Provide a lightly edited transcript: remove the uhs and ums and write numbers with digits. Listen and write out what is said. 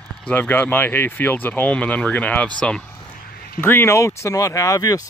Because I've got my hay fields at home, and then we're gonna have some green oats and what have you.